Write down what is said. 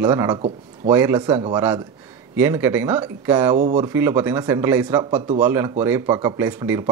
தான் நடக்கும். ஒயர்லெஸ் அங்கே வராது. ஏன்னு கேட்டிங்கன்னா ஒவ்வொரு ஃபீல்டில் பார்த்தீங்கன்னா சென்ட்ரலைஸ்டாக 10 வால்வ் எனக்கு ஒரே பக்கம் ப்ளேஸ் பண்ணியிருப்பாங்க.